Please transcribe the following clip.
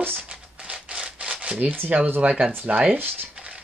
Dreht sich aber soweit ganz leicht.